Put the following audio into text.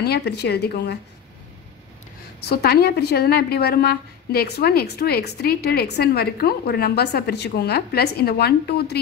தனியாக பிரித்து எழுதிக்கோங்க. ஸோ தனியாக பிரித்து எழுதுனா எப்படி வருமா? இந்த x1 x2 x3 till xn வரைக்கும் ஒரு நம்பர்ஸாக பிரிச்சுக்கோங்க. ப்ளஸ் இந்த 1 2 3.